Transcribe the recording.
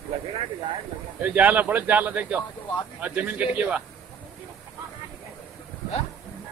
ये जाला बड़े जाला देखो, आज जमीन कट गई।